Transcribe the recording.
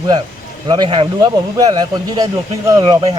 เพื่อนเราไปหาดูครับผมเพื่อนๆหลายคนที่ได้ดูคลิปก็เราไปหา